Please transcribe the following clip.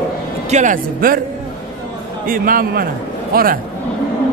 Ikkalasi bir. Mana bu mana qora.